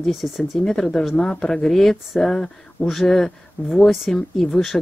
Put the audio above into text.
10 сантиметров должна прогреться уже 8 и выше.